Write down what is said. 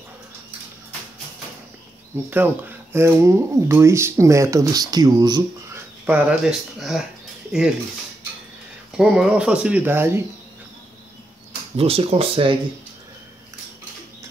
Então, é um dos métodos que uso para adestrar eles. Com a maior facilidade, você consegue.